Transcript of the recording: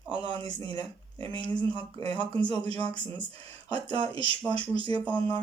Allah'ın izniyle. Emeğinizin hakkınızı alacaksınız. Hatta iş başvurusu yapanlar